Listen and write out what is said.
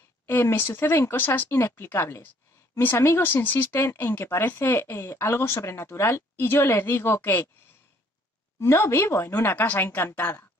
Me suceden cosas inexplicables. Mis amigos insisten en que parece algo sobrenatural y yo les digo que no vivo en una casa encantada.